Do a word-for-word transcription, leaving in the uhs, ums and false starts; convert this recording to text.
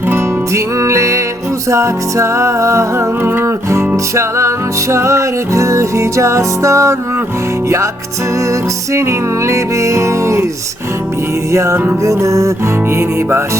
Dinle uzaktan çalan şarkı Hicaz'dan, yaktık seninle biz bir yangını yeni baş.